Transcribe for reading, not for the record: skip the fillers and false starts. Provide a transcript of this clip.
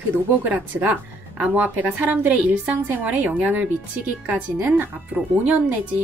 노보그라츠가 암호화폐가 사람들의 일상생활에 영향을 미치기까지는 앞으로 5년 내지